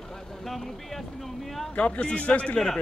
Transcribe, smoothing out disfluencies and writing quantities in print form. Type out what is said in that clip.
Θα μου πει η αστυνομία. Κάποιος τους έστειλε, ρε.